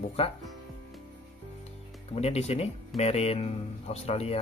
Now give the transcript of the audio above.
Buka. Kemudian di sini Marine Australia.